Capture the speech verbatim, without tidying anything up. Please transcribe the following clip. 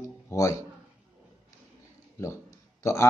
હોય. લો, તો આ.